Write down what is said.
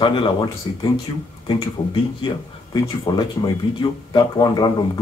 Channel, I want to say thank you. Thank you for being here. Thank you for liking my video. That one random.